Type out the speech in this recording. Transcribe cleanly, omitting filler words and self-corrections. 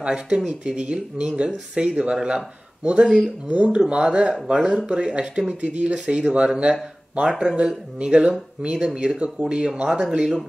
அஷ்டமி திதியில் நீங்கள் செய்து வரலாம். முதலில் 3 மாத வளர்பிறை அஷ்டமி திதியில செய்து வாருங்க. மாற்றங்கள் நிகழும். மீதம் இருக்கக்கூடிய மாதங்களிலும்.